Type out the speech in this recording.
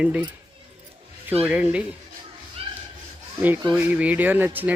చూడండి. మీకు ఈ వీడియో నచ్చిన.